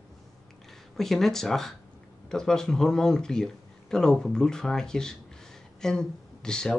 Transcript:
Wat je net zag, dat was een hormoonklier. Daar lopen bloedvaatjes en de cellen.